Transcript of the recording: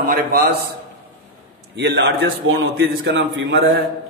हमारे पास ये largest bone होती है जिसका नाम फीमर है।